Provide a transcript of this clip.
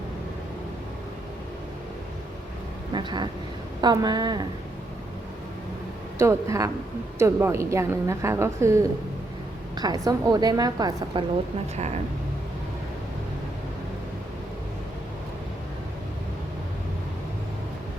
นะคะ ต่อมา โจทย์ถามโจทย์บอกอีกอย่างหนึ่งนะคะก็คือ ขายส้มโอได้มากกว่าสับปะรดนะคะ